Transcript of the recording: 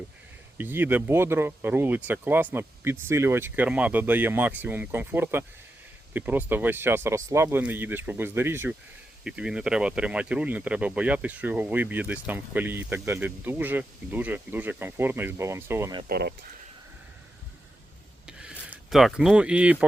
Їде бодро, рулиться класно, підсилювач керма додає максимум комфорту. Ти просто весь час розслаблений, їдеш по бездоріжжю, і тобі не треба тримати руль, не треба боятися, що його виб'є десь там в колії і так далі. Дуже, дуже, дуже комфортний і збалансований апарат. Так, ну і.